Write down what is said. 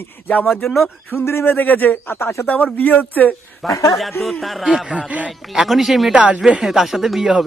যে আমার জন্য সুন্দরী মেয়ে দেখেছে আর তার সাথে আমার বিয়ে হচ্ছে। এখনই সেই মেয়েটা আসবে, তার সাথে বিয়ে হবে।